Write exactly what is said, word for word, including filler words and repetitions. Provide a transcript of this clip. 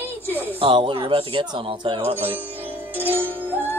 Oh, well, you're about to get some, I'll tell you what, buddy.